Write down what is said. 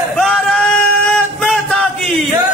Bharat माता की।